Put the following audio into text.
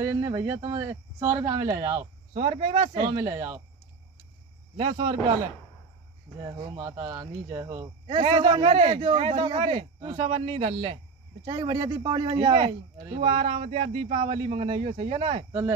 ने भैया तुम 100 रुपया में ले जाओ। 100 रुपये बस? 100 में ले जाओ। ले 100 रुपया ले। जय हो माता रानी, जय हो। ऐसो करे, ऐसो करे, तू सवन्नी धर ले। बेचारी बढ़िया दीपावली बन जाए। तू आराम से यार दीपावली मंगनाइयो, सही है ना? तो ले।